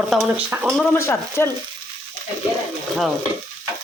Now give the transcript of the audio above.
ভর্তা অনেক অন্যরকমের স্বাদ, বুঝছেন? হ্যাঁ।